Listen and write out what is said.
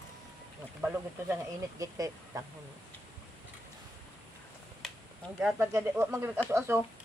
Balog ito sa nga init git kay tanghon. Ang gatag kay wa man gyud aso-aso.